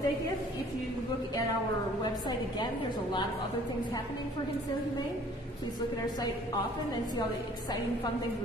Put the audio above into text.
Day gift. If you look at our website again, there's a lot of other things happening for Hinsdale Humane. Please look at our site often and see all the exciting, fun things.